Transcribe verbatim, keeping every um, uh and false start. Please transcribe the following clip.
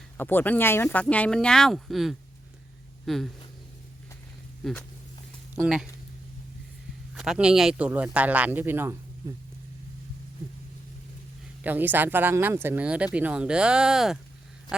ข้าวโพดมันใหญ่มันฝักใหญ่มันยาวอืม อืม อืม มึงไง ฝักใหญ่ๆตัวลวนตายหลานอยู่พี่น้องอืม จองอีสานฝรั่งนำเสนอเด้อพี่น้องเด้อ